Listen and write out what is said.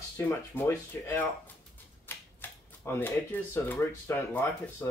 Too much moisture out on the edges, so the roots don't like it, so